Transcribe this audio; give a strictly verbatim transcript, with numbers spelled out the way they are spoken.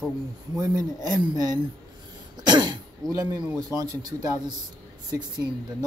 For women and men. Ulememe was launched in two thousand sixteen. The